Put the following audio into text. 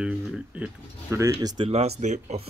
Today is the last day of.